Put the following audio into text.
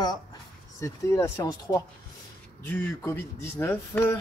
Voilà, c'était la séance 3 du Covid-19.